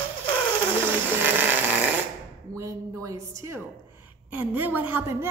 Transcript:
Really good wind noise too. And then what happened